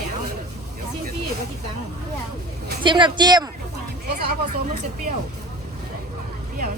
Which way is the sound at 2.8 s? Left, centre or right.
Centre.